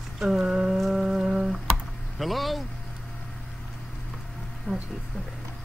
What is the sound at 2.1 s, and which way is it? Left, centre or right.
Vehicle, centre.